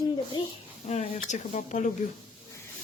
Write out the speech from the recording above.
Dzień dobry. A, już cię chyba polubił.